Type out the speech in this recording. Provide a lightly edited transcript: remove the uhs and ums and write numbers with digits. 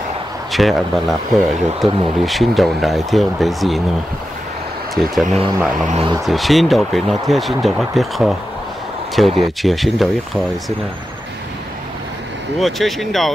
Chế ăn bà lạc quay rồi tôi mù đi xin đầu đại theo cái gì nữa chỉ cho nên mà là mù chỉ xin đầu bị nó theo xin đầu bắt biết kho chơi địa chỉ xin đầu ít kho xin nào. Ủa, chơi xin đầu.